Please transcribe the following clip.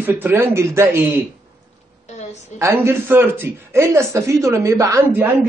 في ال triangle ده إيه؟ Angle 30. إيه اللي استفيده لما يبقى عندي angle؟